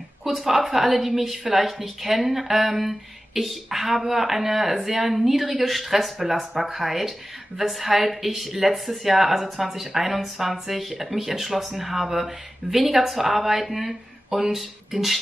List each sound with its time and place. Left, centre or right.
0.2 s speech: centre